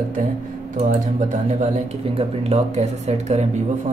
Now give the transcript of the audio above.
सकते हैं। तो आज हम बताने वाले हैं कि फिंगरप्रिंट लॉक कैसे सेट करें वीवो फ़ोन।